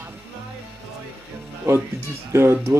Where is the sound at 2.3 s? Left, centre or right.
Right.